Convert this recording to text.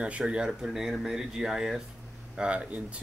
Going to show you how to put an animated GIF into.